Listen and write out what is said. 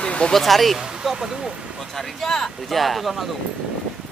Bobotsari. Itu apa tuh, Bu? Bobotsari. Rujak. Rujak. Sana tuh, sana tuh.